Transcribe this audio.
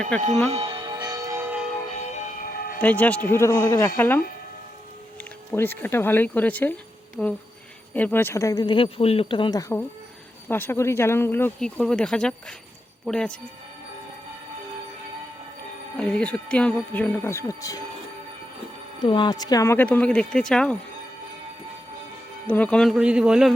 কাকিমা। তাই জাস্ট ভিউটা তোমাদেরকে দেখালাম। পরিষ্কারটা ভালোই করেছে। তো এরপরে ছাদে একদিন দেখে ফুল লুকটা তোমার দেখাবো। তো আশা করি জ্বালানগুলো কী করবো দেখা যাক, পড়ে আছে। আর এদিকে সত্যি আমার প্রচণ্ড কাজ করছে। তো আজকে আমাকে তোমরা কি দেখতে চাও? তোমরা কমেন্ট করে যদি বলো।